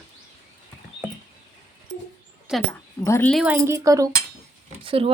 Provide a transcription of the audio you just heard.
चला भरली वांगी करूक सुरुवात.